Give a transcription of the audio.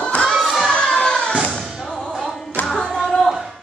바다로.